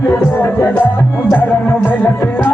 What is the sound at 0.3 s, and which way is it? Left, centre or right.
Music, left.